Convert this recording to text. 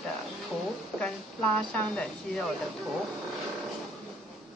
的图跟拉伤的肌肉的图。